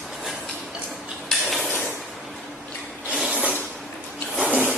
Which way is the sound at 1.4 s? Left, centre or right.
Centre.